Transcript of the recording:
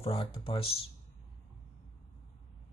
Octopus.